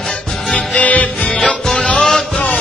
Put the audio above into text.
Si te pillo con otro.